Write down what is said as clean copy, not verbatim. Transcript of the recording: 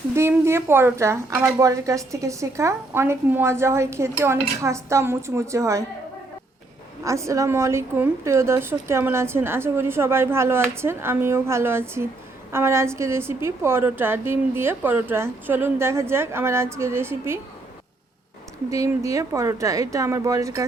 ডিম দিয়ে পরোটা আমার বরের কাছ থেকে শেখা, অনেক মজা হয় খেতে, অনেক খাস্তা মুচমুচে হয়। আসসালামু আলাইকুম প্রিয় দর্শক, কেমন আছেন? আশা করি সবাই ভালো আছেন, আমিও ভালো আছি। আমার আজকের রেসিপি পরোটা, ডিম দিয়ে পরোটা। চলুন দেখা যাক আমার আজকের রেসিপি ডিম দিয়ে পরোটা। এটা আমার বরের কাছ